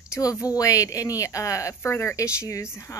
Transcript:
To avoid any further issues.